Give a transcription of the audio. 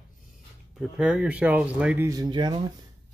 Prepare yourselves, ladies and gentlemen.